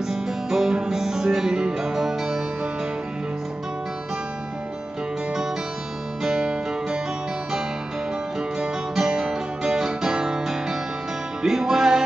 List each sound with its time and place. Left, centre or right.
0.1 s music: centre
6.2 s music: centre
8.9 s music: centre